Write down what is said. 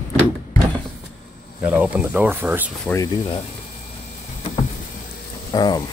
Gotta open the door first before you do that.